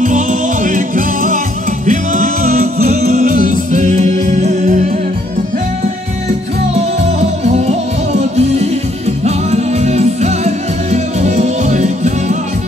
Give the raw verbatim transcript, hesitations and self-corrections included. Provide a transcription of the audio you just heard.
Devojka ima prste. Hej, ko vodi, najlepša devojka.